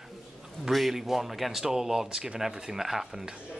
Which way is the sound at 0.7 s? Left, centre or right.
Centre.